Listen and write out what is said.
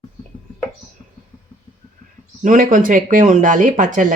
నూనె కొంచెం ఎక్కువే ఉండాలి పచ్చళ్ళ.